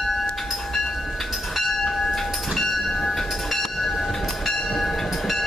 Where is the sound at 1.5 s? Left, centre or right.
Centre.